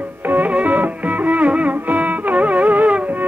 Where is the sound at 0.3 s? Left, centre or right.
Right.